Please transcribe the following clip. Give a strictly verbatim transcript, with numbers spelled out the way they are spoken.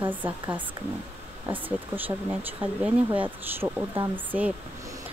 Заказ кунед. Расцветкоша бинед, чӣ хел бениҳоят хушрӯ, одамзеб.